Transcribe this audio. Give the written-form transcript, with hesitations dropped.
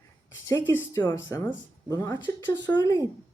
Çiçek istiyorsanız bunu açıkça söyleyin.